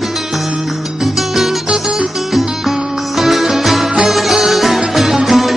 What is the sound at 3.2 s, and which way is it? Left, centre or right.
Music, centre.